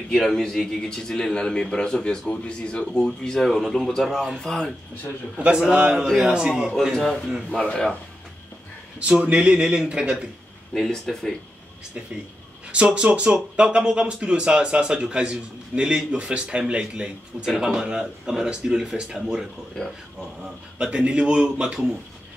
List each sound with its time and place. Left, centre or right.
0.1 s a man's voice: centre
5.4 s speech: centre
7.5 s a man's voice: centre
9.0 s speech: right
10.7 s a man's voice: centre
12.7 s speech: right
19.7 s a man's voice: centre
20.7 s speech: right